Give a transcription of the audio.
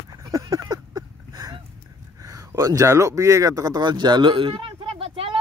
Oh, njaluk piye kata-kata njaluk? Larang jere mbok jaluk.